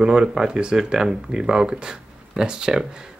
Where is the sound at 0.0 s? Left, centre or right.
Centre.